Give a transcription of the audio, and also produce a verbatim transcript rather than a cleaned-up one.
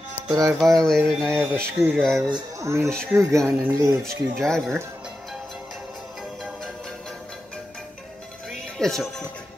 But I violated and I have a screwdriver, I mean a screw gun in lieu of screwdriver. It's okay.